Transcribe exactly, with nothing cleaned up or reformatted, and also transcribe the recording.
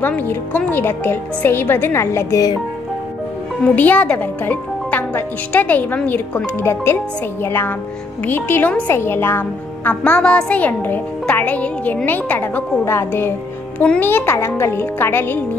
இருக்கும் இடத்தில் செய்வது நல்லது. முடியாதவர்கள் தங்கள் இஷ்ட தெய்வம் இருக்கும் இடத்தில் செய்யலாம். வீட்டிலும் செய்யலாம். அமாவாசை அன்று தலையில் எண்ணெய் தடவக்கூடாது. புண்ணிய தலங்களில் கடலில்.